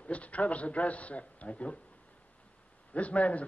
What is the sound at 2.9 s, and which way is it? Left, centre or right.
Speech, left.